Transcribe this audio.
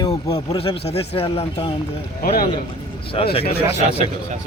ನೀವು ಪುರಸಭೆ ಸದಸ್ಯರೇ ಅಲ್ಲ ಅಂತ ಒಂದು. ಶಾಸಕರು.